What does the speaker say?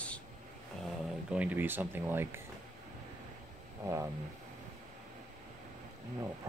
Going to be something like, I don't know,